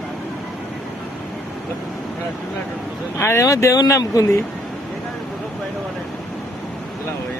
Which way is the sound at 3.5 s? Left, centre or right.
Left.